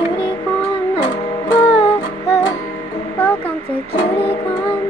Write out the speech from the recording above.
Cutie Corner. Welcome to Cutie Corner.